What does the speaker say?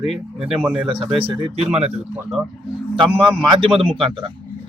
ನಿನ್ನೆ ಮೊನ್ನೆ ಎಲ್ಲ ಸಭೆ ಸೇರಿ ತೀರ್ಮಾನ ತೆಗೆದುಕೊಂಡು ತಮ್ಮ ಮಾಧ್ಯಮದ ಮುಖಾಂತರ.